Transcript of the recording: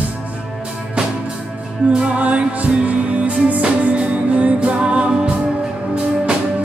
Like Jesus in the ground.